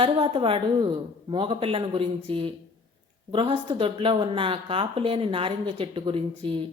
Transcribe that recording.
తరువాత వాడు మూగపిల్లను గురించి, గృహస్థు దొడ్లో ఉన్న కాపులేని నారింజ చెట్టు గురించి.